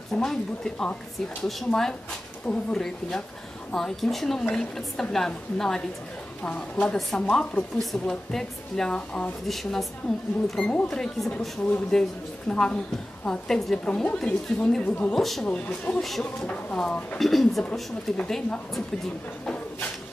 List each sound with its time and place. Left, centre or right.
0.1 s a woman's voice: centre
6.4 s a woman's voice: centre
10.5 s a woman's voice: centre
15.1 s a woman's voice: centre
15.5 s a woman's voice: centre
16.0 s a woman's voice: centre
16.3 s a woman's voice: centre
17.2 s a woman's voice: centre
19.4 s a sound: centre